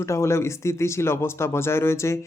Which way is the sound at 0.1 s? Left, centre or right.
Left.